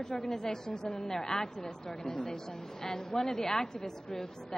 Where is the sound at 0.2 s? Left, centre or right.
Centre.